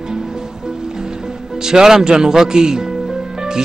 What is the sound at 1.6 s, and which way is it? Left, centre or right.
Speech, right.